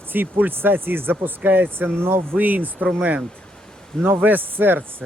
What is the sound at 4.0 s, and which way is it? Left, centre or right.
Speech, right.